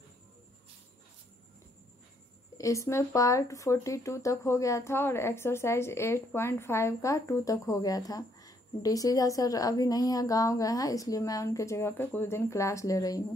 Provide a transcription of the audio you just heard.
इसमें पार्ट 42 तक हो गया था और एक्सरसाइज 8.5 का 2 तक हो गया था। डीसी झा सर अभी नहीं है, गांव गए हैं, इसलिए मैं उनके जगह पे कुछ दिन क्लास ले रही हूँ।